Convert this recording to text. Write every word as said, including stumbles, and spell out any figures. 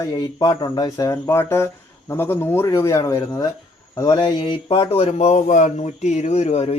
Eight പാർട്ടുണ്ട്. Seven part നമുക്ക് നൂറ് രൂപയാണ് വരുന്നത്. അതുപോലെ എയ്റ്റ് പാർട്ട് വരുമ്പോൾ നൂറ്റി ഇരുപത് രൂപ വരും.